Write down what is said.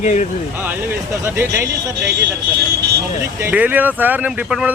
ಹಾಂ, ಹಳ್ಳಿ ಇಳಿಸ್ತಾರೆ sir. Daily sir, daily ಇದಾರೆ sir public. Daily ಅದ ಸರ್ ನಿಮ್ಮ ಡಿಪಾರ್ಟ್ಮೆಂಟ್.